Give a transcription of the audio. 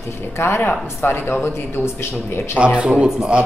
Ljekara u stvari dovodi do uspješnog liječenja. Apsolutno.